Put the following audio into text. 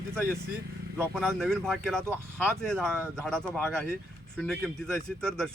किमतीचा SC जो आपण आज नवीन भाग केला तो हाच हे झाडाचा भाग आहे, शून्य किमतीचा SC. तर.